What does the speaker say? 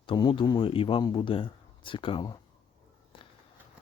Тому, думаю, і вам буде цікаво.